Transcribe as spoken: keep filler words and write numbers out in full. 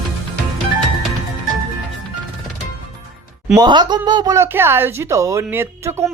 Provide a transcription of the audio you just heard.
মহাকুম্ভ উপলক্ষে আয়োজিত নেত্রকুম্ভ।